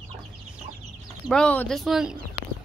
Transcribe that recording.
Bro, this one.